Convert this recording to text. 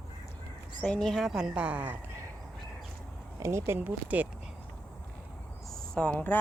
ไซส์นี้5,000 บาท อันนี้เป็นบูธเจ็ด2 ไร่